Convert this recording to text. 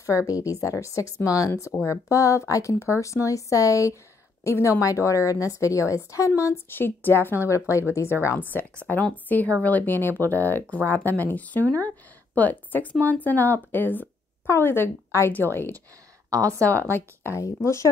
For babies that are 6 months or above, I can personally say, even though my daughter in this video is 10 months, she definitely would have played with these around 6. I don't see her really being able to grab them any sooner, but 6 months and up is probably the ideal age. Also, like I will show